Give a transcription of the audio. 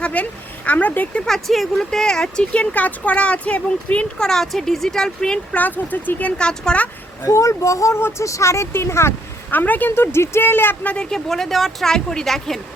দেখাবেন। আমরা দেখতে পাচ্ছি এগুলোতে চিকেন কাজ করা আছে এবং প্রিন্ট করা আছে, digital print plus হচ্ছে চিকেন কাজ করা। ফুল বহর হচ্ছে 3.5 হাত। আমরা কিন্তু ডিটেলে আপনাদেরকে বলে দেওয়ার ট্রাই করি। দেখেন।